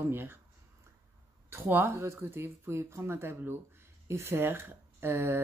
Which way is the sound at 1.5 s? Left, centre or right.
Right.